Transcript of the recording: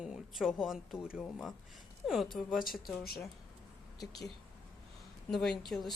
Цього антуріума. Ну і от ви бачите вже такі новенькі листочки.